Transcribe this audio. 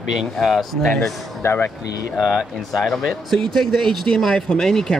Being standard directly inside of it. So you take the HDMI from any camera.